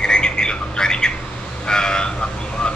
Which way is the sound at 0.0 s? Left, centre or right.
Left.